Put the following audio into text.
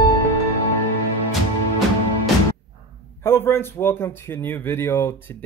Hello friends, welcome to a new video.